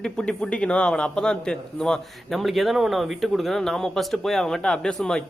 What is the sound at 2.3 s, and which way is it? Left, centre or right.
A man's voice, centre.